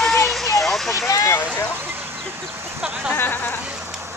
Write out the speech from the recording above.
I'll come back now, yeah?